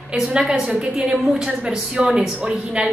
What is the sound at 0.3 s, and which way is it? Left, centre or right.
A woman's voice, centre.